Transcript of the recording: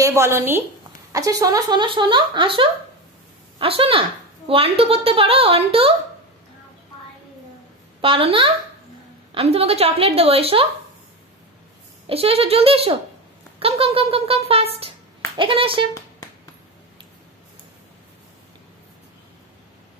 বলনি। আচ্ছা শোনো শোনো শোনো, আসো আসো না। 1 2 পড়তে পারো? 1 2 পারো না? আমি তোমাকে চকলেট দেবো, এসো এসো এসো, জলদি এসো। Come come come come come fast, এখানে এসো।